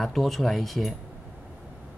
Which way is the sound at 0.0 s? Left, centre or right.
Centre.